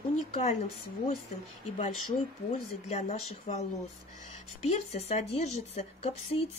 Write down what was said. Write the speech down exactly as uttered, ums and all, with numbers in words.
Уникальным свойством и большой пользой для наших волос. В перце содержится капсаицин.